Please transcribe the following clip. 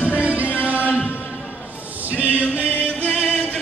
Silli dhe.